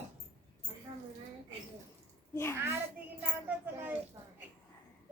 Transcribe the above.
ఆడ దిగిందా అంటే.